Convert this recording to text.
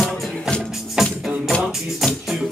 And monkeys.